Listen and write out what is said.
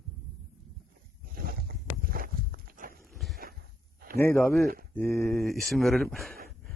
Neydi abi? İsim verelim.